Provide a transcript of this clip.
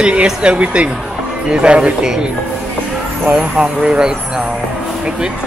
She is everything. She is everything. So I'm hungry right now. Okay.